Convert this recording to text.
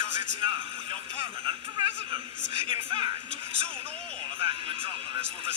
Because it's now your permanent residence. In fact, soon all of Acmetropolis will